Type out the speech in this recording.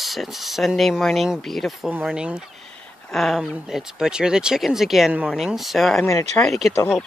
It's Sunday morning, beautiful morning. It's Butcher the Chickens again morning, so I'm going to try to get the whole